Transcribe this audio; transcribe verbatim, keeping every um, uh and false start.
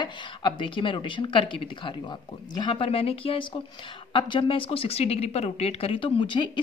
अब देखिए मैं रोटेशन करके भी दिखा रही हूँ आपको। यहाँ पर मैंने किया इसको। अब जब मैं इसको साठ डिग्री पर रोटेट करी तो मुझे इस